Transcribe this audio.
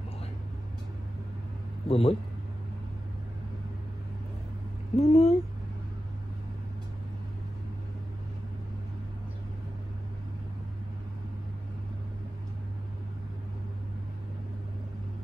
Mui mui. Mui mui.